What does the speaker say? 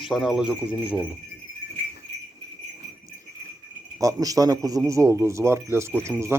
Tane alaca kuzumuz oldu. 60 tane kuzumuz oldu Zwartbles koçumuzda.